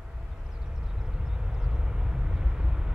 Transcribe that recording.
(no speech)